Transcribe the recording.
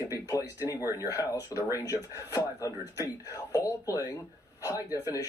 Can be placed anywhere in your house with a range of 500 feet, all playing high definition.